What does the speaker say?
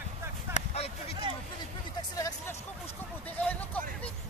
Allez, plus vite, plus vite, plus vite, accélère, accélère jusqu'au bout, derrière le corps, plus vite.